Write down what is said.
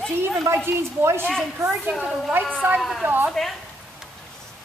See, even by Jean's voice, she's encouraging to the right side of the dog.